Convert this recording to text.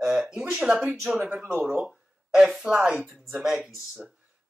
Invece la prigione per loro è Flight di Zemeckis.